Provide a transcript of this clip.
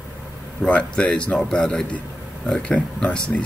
Right there is not a bad idea. Okay, nice and easy.